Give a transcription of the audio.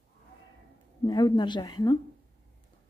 نعاود نرجع هنا.